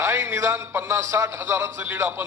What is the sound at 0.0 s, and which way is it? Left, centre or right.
A man's voice, right.